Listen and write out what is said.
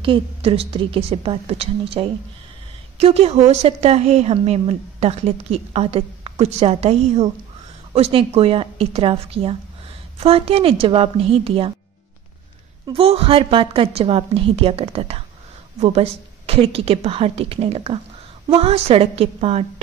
कि दुरुस्त तरीके से बात पहुँचानी चाहिए, क्योंकि हो सकता है हमें मुदाखलत की आदत कुछ ज़्यादा ही हो। उसने गोया इतराफ़ किया। फातिहा ने जवाब नहीं दिया। वो हर बात का जवाब नहीं दिया करता था। वो बस खिड़की के बाहर देखने लगा। वहाँ सड़क के पार।